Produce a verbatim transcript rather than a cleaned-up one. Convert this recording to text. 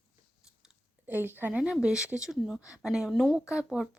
এইখানে না বেশ কিছু মানে নৌকা পর।